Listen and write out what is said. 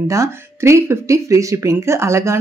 தான். 350 ஃப்ரீ ஷிப்பிங்க்கு அழகான.